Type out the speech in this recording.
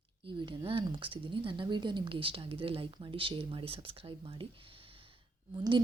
ಈ ವಿಡಿಯೋನ ನಾನು ಮುಗಿಸ್ತಿದ್ದೀನಿ. ನನ್ನ ವಿಡಿಯೋ ನಿಮಗೆ ಇಷ್ಟ ಆಗಿದ್ದರೆ ಲೈಕ್ ಮಾಡಿ, ಶೇರ್ ಮಾಡಿ, ಸಬ್ಸ್ಕ್ರೈಬ್ ಮಾಡಿ. ಮುಂದಿನ.